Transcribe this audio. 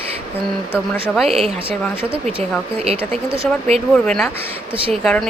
তোমরা সবাই এই হাঁসের মাংসতে পিঠে খাও, কিন্তু এটাতে কিন্তু সবার পেট ভরবে না। তো সেই কারণে।